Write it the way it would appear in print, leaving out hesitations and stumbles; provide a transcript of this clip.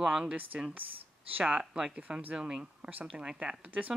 Long distance shot, like if I'm zooming or something like that. But this one